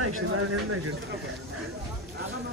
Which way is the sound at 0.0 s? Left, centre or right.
Right.